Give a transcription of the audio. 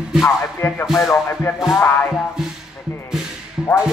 อ้าวไอ้เปียกยังไม่ลงไอ้เปียกต้องตาย นี่ คอย